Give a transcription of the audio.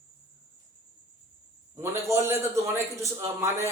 মনে করলে তো অনেক কিছু মানে।